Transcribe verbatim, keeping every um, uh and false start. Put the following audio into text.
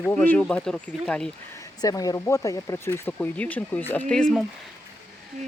Львова, живу багато років в Італії. Це моя робота, я працюю з такою дівчинкою з автизмом.